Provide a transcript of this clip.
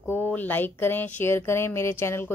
को लाइक करें, शेयर करें, मेरे चैनल को।